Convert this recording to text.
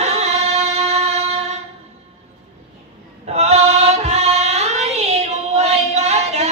ต่อท้ายด้วยวาจ